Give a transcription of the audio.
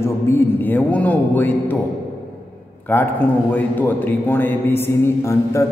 જો બી 90નો હોય તો, કાટખૂણો હોય તો ત્રિકોણ એબીસીની અંતઃ.